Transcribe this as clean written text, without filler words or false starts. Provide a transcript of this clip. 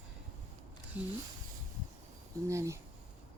เบิ่งไงนี่